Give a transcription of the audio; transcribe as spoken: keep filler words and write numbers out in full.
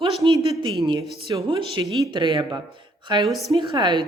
Кожній дитині всього, що їй треба. Хай усміхаються.